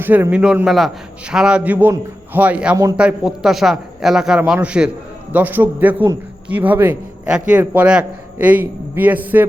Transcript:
মিলন মেলা সারা জীবন হয় এমনটাই প্রত্যাশা এলাকার মানুষের। দর্শক দেখুন কিভাবে একের পর এক এই বিএসএফ।